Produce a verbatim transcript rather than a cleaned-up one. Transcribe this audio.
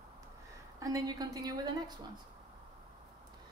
And then you continue with the next ones.